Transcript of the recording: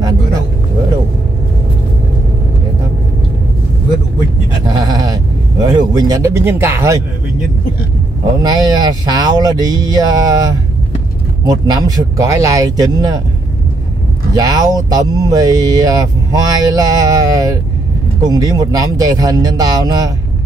Ăn vừa đủ. Yên tâm. Vừa đủ bình nhân. Vừa đủ bình nhân đấy, bình nhân cả thôi. Bình nhân. Hôm nay sao là đi một năm sực cõi lại chính giáo tâm về hoài là cùng đi một năm chạy thần nhân tạo nè.